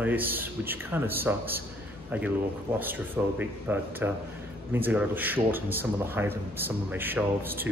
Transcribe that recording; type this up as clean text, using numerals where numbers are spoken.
Place, which kind of sucks. I get a little claustrophobic, but it means I got to shorten some of the height of some of my shelves to